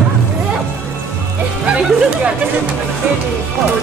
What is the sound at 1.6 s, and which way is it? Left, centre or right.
Music, centre.